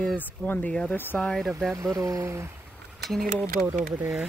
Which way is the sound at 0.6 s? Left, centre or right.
Centre.